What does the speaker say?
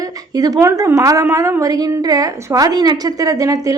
இதுபோன்று மாதம் மாதம் வருகின்ற சுவாதி நட்சத்திர தினத்தில்.